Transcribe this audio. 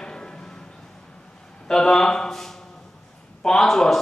तथा 5 वर्ष।